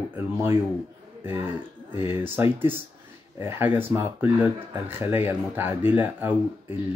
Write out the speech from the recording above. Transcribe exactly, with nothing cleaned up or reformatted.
ال myocytes، حاجة اسمها قلة الخلايا المتعادلة أو.